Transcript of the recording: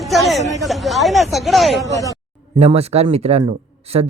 आहे ना, सगळं आहे. नमस्कार मित्रांनो, सध्या.